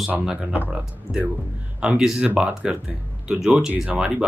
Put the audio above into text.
सामना करना पड़ा था। देखो, हम किसी से बात करते हैं तो जो चीज़ हमारी बात।